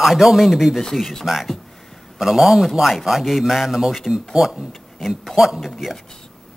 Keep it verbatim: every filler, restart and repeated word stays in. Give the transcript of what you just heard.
I don't mean to be facetious, Max, but along with life, I gave man the most important, important of gifts.